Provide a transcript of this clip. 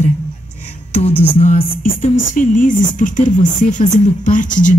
Todos nós estamos felizes por ter você fazendo parte de